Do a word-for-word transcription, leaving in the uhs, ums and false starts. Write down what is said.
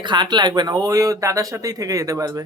খাট লাগবে না, ও ওই দাদার সাথেই থেকে যেতে পারবে।